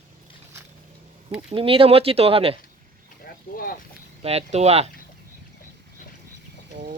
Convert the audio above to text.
มีทั้งหมดกี่ตัวครับเนี่ย 8 ตัว 8 ตัว โอ้